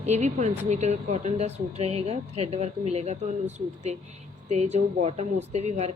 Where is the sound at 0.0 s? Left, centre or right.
Right.